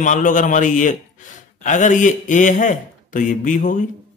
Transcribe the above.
मान लो अगर हमारी ये, अगर ये ए है तो ये बी होगी।